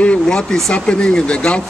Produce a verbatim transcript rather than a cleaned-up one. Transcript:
What is happening in the Gulf.